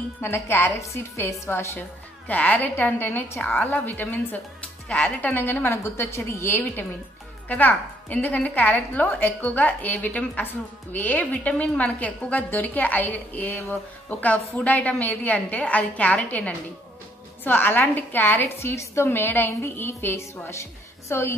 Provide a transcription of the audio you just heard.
మన carrot seed face wash. Carrot అంటేనే చాలా విటమిన్స్. క్యారెట్ అనగానే మనకు గుర్తొచ్చేది ఏ విటమిన్ కదా, ఎందుకంటే క్యారెట్లో ఎక్కువగా ఏ విటమిన్, అసలు ఏ విటమిన్ మనకి ఎక్కువగా దొరికే ఒక ఫుడ్ ఐటమ్ ఏది అంటే అది క్యారెటేనండి. సో అలాంటి క్యారెట్ సీడ్స్తో మేడ్ అయింది ఈ face wash. So.